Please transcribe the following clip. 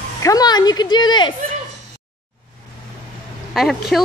Come on, you can do this. I have killed.